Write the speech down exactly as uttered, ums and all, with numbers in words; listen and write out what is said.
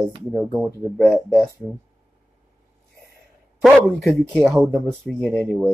you know, going to the bathroom. Probably because you can't hold number three in anyway.